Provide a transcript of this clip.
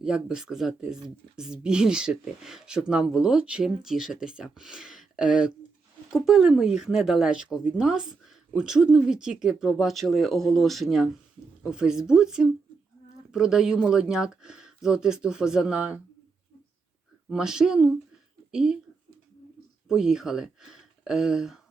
Як би сказати, збільшити, щоб нам було чим тішитися. Купили ми їх недалечко від нас, у Чуднові тільки побачили оголошення у Фейсбуці: "Продаю молодняк золотистого фазана", в машину і поїхали.